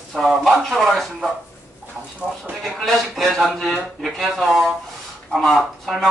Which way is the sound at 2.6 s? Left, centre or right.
Centre.